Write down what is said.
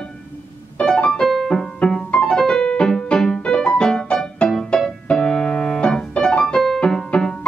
(no speech)